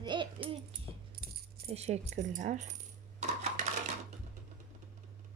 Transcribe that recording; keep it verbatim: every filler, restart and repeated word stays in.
Ve üç. Teşekkürler.